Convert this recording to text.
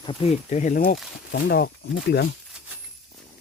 ครับนี่เจอเห็ดละโงกสองดอกงกเหลือง